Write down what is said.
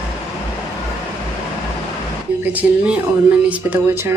Kitchen में और मैंने इस पे तवा चढ़ा।